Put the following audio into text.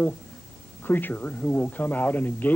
Creature who will come out and engage.